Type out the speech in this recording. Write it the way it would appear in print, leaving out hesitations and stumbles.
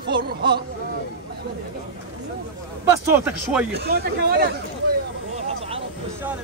فرها. بس صوتك شوية. صوتك يا ولد.